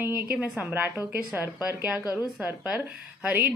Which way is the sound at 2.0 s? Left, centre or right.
Left.